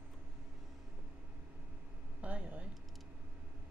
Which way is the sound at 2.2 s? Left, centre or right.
Right.